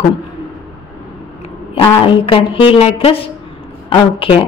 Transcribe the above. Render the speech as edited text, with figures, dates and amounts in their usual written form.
You can feel like this. Okay.